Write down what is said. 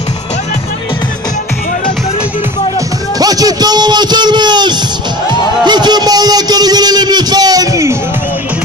Vakit tamam, hazır mıyız? Bütün bayrakları görelim lütfen.